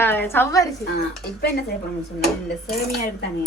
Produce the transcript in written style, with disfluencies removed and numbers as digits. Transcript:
சவ்வரிசி. இப்போ என்ன செய்ய போறோம்னு சொன்னா, இந்த சேமியா இருக்கு தானே.